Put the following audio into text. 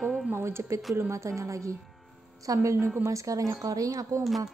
Aku mau jepit bulu matanya lagi. Sambil nunggu maskaranya kering, aku.